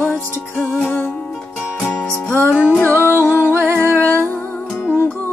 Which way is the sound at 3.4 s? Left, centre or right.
Right.